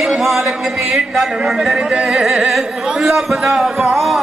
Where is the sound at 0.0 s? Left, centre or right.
Centre.